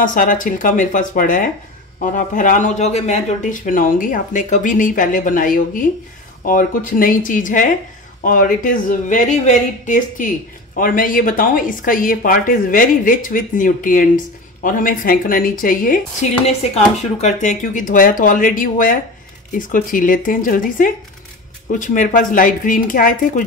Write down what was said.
सारा छिलका मेरे पास पड़ा है और आप हैरान हो जाओगे, मैं जो डिश बनाऊंगी आपने कभी नहीं पहले बनाई होगी और कुछ नई चीज़ है और it is very very tasty। और मैं ये बताऊं, इसका ये part is very rich with nutrients और हमें फेंकना नहीं चाहिए। छीलने से काम शुरू करते हैं क्योंकि धोया तो ऑलरेडी हुआ है। इसको छील लेते हैं जल्दी से। कुछ मेरे पास लाइट ग्रीन के आए थे, कुछ।